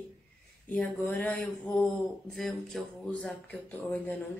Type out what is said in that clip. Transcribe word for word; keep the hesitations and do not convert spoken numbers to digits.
E agora eu vou ver o que eu vou usar, porque eu, tô, eu ainda não